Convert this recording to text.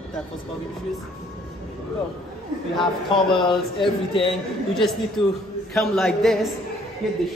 That was Bobby Shoes. We have towels, everything. You just need to come like this, get the